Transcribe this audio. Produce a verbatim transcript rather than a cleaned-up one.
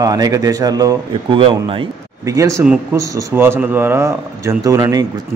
అనేక దేశాల్లో ఎక్కువగా ఉన్నాయి. బీగల్స్ ముక్కు సువాసన ద్వారా జంతువులని గుర్తించ.